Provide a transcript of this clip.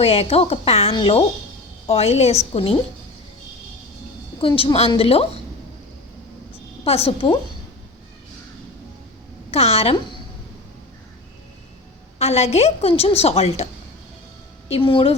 పోయాక ఒక ప్యాన్లో ఆయిల్ వేసుకుని కొంచెం అందులో పసుపు, కారం, అలాగే కొంచెం సాల్ట్, ఈ మూడు.